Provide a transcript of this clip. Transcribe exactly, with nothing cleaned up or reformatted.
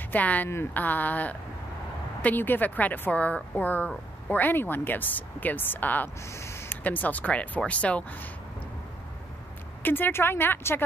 than, uh, than you give it credit for, or, or anyone gives, gives, uh, themselves credit for. So consider trying that. Check out